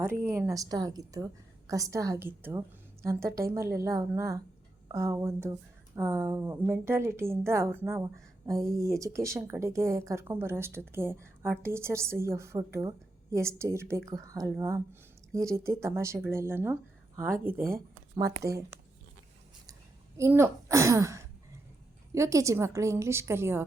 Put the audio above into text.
ಭಾರಿ ನಷ್ಟ ಆಗಿತ್ತು, ಕಷ್ಟ ಆಗಿತ್ತು. ಅಂಥ ಟೈಮಲ್ಲೆಲ್ಲ ಅವ್ರನ್ನ ಆ ಒಂದು ಮೆಂಟಾಲಿಟಿಯಿಂದ ಅವ್ರನ್ನ ಈ ಎಜುಕೇಷನ್ ಕಡೆಗೆ ಕರ್ಕೊಂಬರೋ ಅಷ್ಟೊತ್ತಿಗೆ ಆ ಟೀಚರ್ಸ್ ಎಫರ್ಟು ಎಷ್ಟು ಇರಬೇಕು ಅಲ್ವಾ? ಈ ರೀತಿ ತಮಾಷೆಗಳೆಲ್ಲನೂ ಆಗಿದೆ. ಮತ್ತು ಇನ್ನು UKG ಮಕ್ಕಳು ಇಂಗ್ಲೀಷ್ ಕಲಿಯುವಾಗ.